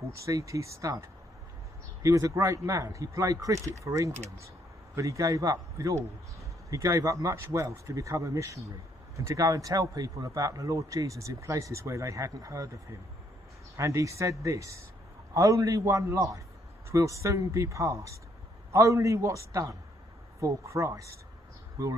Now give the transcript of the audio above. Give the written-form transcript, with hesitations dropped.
Called C.T. Studd. He was a great man. He played cricket for England, but he gave up it all. He gave up much wealth to become a missionary and to go and tell people about the Lord Jesus in places where they hadn't heard of him. And he said this, "Only one life, 'twill soon be past. Only what's done for Christ will